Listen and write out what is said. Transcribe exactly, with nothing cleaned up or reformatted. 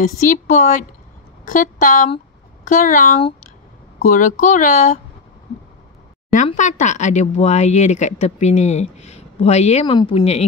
Siput, ketam, kerang, kura-kura. Nampak tak ada buaya dekat tepi ni? Buaya mempunyai